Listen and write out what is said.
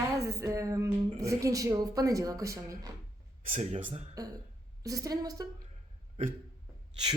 Я закінчую в понеділок о 7:00. Серйозно? Зустрінемось тут?